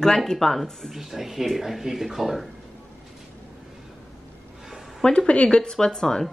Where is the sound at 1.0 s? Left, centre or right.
Centre.